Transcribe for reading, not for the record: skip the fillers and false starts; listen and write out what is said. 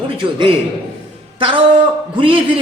পরিচয় দেয়, তারাও ঘুরিয়ে ফিরে।